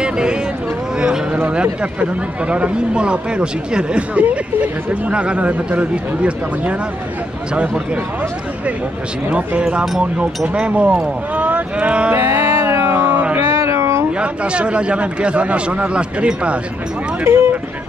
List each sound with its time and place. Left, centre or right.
0.0 s a sound: centre
1.5 s speech: right
9.3 s speech: right
9.7 s speech: centre
12.3 s music: right
12.8 s cat: right
13.4 s music: right
14.2 s speech: right
17.2 s speech: right